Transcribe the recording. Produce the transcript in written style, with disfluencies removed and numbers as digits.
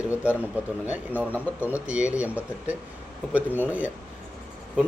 26 31ங்க. இன்னொரு நம்பர் 97 88 33.